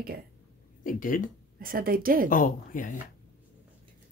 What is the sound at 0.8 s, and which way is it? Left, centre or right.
Speech, left.